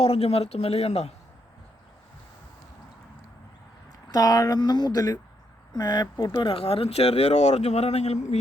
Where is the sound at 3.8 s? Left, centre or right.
Left.